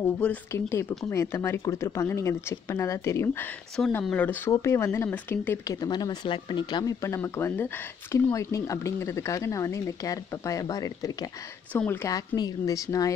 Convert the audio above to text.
ஒவ்வொரு ஸ்கின் டைப்புக்கும் ஏற்ற மாதிரி கொடுத்துருப்பாங்க. நீங்கள் அதை செக் பண்ணால் தான் தெரியும். ஸோ நம்மளோட சோப்பே வந்து நம்ம ஸ்கின் டைப்புக்கு ஏற்ற மாதிரி நம்ம செலக்ட் பண்ணிக்கலாம். இப்போ நமக்கு வந்து ஸ்கின் ஒயிட்னிங் அப்படிங்கிறதுக்காக நான் வந்து இந்த கேரட் பப்பாயா பார் எடுத்திருக்கேன். ஸோ உங்களுக்கு ஆக்னி இருந்துச்சுன்னா,